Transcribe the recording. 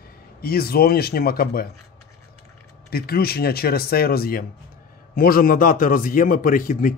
І зовнішнім АКБ. Підключення через цей роз'єм. Можемо надати роз'єми перехідники.